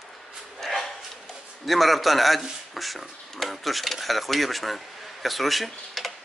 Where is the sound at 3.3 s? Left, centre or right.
Centre.